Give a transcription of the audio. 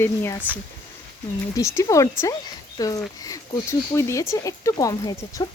নিয়ে আসি। বৃষ্টি পড়ছে তো কচু পুঁই দিয়েছে, একটু কম হয়েছে, ছোট্ট।